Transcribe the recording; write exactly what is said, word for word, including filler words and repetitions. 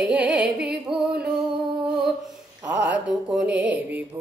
విభులు ఆదుకునే విభు.